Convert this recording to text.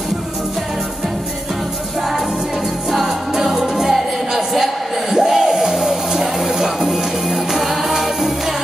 Prove that I'm reppin' on the rise to the top, no lead in our Zeppelin. Hey, can we walk me in the high?